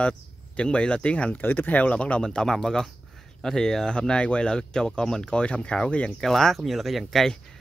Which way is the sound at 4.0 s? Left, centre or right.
Left.